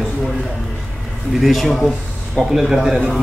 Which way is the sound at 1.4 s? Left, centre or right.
Centre.